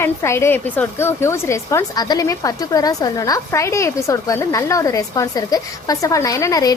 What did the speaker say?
And Friday எபிசோடுக்கு huge response. அதுலேயுமே பர்டிகுலராக சொல்லணும்னா ஃப்ரைடே எபிசோடுக்கு வந்து நல்ல ஒரு ரெஸ்பான்ஸ் இருக்குது. First of all நான் என்னென்ன ரேட்